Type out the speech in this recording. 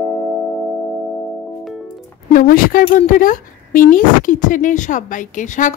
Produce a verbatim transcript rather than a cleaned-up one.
নমস্কার বন্ধুরা, মিনিস কিচেনে সবাইকে স্বাগত।